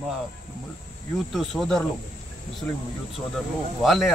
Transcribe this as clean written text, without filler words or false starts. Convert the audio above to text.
మా యూత్ సోదరులు, ముస్లిం యూత్ సోదరులు వాళ్ళే.